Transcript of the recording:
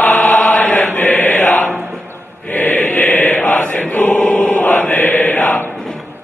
Entera que llevas en tu bandera.